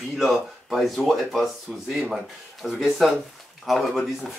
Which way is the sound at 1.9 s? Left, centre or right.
Centre.